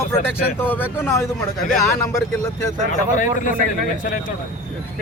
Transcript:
Protection ತಗೋಬೇಕು, ನಾವು ಇದು ಮಾಡ್ಬೇಕು. ಅದೇ ಆ ನಂಬರ್ ಇಲ್ಲ ಅಂತ ಹೇಳ್ತಾರೆ. ಮೆನ್ಷನ್ ಐತೆ ನೋಡ್ರಿ.